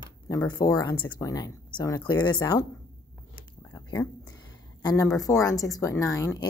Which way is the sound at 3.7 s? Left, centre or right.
Centre.